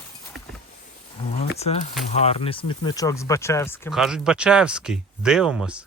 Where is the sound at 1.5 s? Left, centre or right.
Centre.